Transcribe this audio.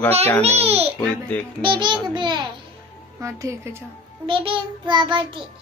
क्या नहीं, कोई देखने। हाँ ठीक है, जाओ। बेबी बाबा।